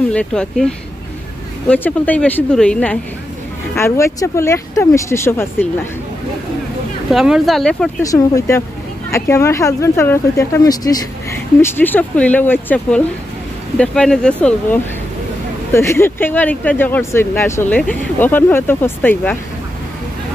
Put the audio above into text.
Hamlet ওয়াকে। Whitechapel তাই বেশি দূরই নাই। আর হোয়াইটচ্যাপেলে একটা মিষ্টির শপ আছিল না। তো আমার জালে পড়তে সময় কইতাম, আর কি আমার হাজবেন্ড তারা কইতা একটা মিষ্টি শপ খুলিলে হোয়াইটচ্যাপেল, দেখবায় নে যে চলবো। তো কেউ আর একটা যে করছইন না আসলে, অখন হয়তো পস্তাইবা।